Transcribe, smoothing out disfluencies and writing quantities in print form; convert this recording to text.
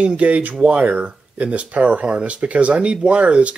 Gauge wire in this power harness because I need wire that's